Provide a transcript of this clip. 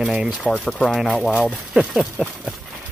Names card, for crying out loud.